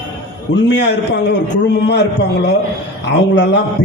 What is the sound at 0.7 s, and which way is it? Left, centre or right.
A man's voice, left.